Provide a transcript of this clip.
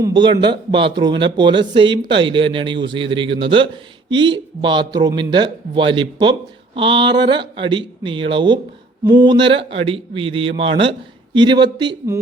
മുമ്പ് കണ്ട ബാത്റൂമിനെ പോലെ സെയിം ടൈല് തന്നെയാണ് യൂസ് ചെയ്തിരിക്കുന്നത്. ഈ ബാത്റൂമിന്റെ വലിപ്പം 6.5 അടി നീളവും 3.5 അടി വീതിയുമാണ്. 23.